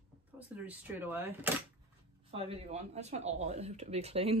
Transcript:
That was literally straight away. 581. I just went all out. I hoped it would be clean.